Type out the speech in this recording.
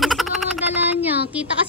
Sa mga gala niya. Kita kasi.